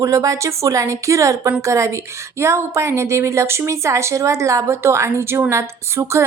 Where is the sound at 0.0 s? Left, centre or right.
Right.